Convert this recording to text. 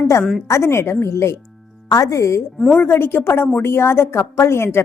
அதனிடம் இல்லை. அது மூழ்கடிக்கப்பட முடியாத கப்பல் என்ற